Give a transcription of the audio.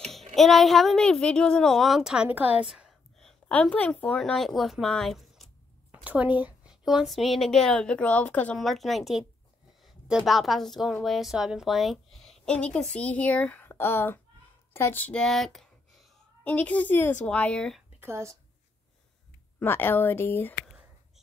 And I haven't made videos in a long time because I'm playing Fortnite with my 20. He wants me to get a bigger level because on March 19th, the Battle Pass is going away, so I've been playing. And you can see here, touch deck. And you can see this wire because my LED.